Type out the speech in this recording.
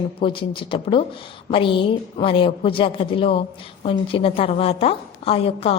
పూజించేటప్పుడు మరి పూజా గదిలో ఉంచిన తర్వాత ఆ యొక్క.